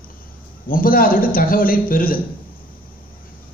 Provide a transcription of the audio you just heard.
ஒன்பதாவது வீடு தகவலை பெறுதல்.